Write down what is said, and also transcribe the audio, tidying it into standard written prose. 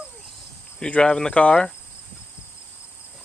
You driving the car?